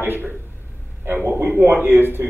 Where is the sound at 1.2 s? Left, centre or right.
Right.